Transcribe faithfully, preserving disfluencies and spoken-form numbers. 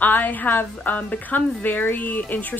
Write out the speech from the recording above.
I have um, become very interested.